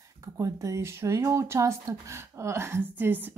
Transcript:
Какой-то еще ее участок. Здесь.